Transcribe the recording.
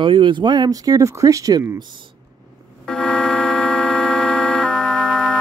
You is why I'm scared of Christians.